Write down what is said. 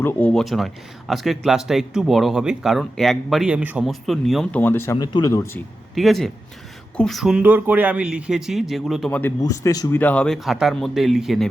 ও বচন হয়। আজকের ক্লাসটা একটু বড় হবে, কারণ একবারই আমি সমস্ত নিয়ম তোমাদের সামনে তুলে ধরছি, ঠিক আছে? খুব সুন্দর করে আমি লিখেছি, যেগুলো তোমাদের বুঝতে সুবিধা হবে, খাতার মধ্যে লিখে নেবে।